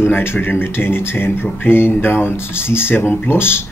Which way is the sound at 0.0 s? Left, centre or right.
Left.